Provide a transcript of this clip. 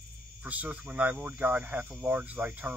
Forsooth, when thy Lord God hath enlarged thy term.